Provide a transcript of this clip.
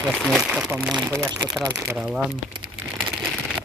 Васнецька, по-моєму, бо я ж тут раз брала. Ну.